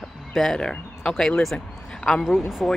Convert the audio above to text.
better. Okay, listen, I'm rooting for